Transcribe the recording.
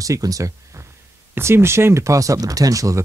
Sequencer. It seemed a shame to pass up the potential of a